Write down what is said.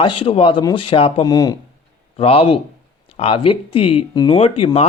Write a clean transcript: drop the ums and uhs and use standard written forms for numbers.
ఆశీర్వాదము శాపము రావు. ఆ వ్యక్తి నోటి.